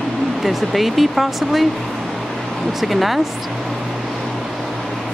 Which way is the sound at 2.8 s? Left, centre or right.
Centre.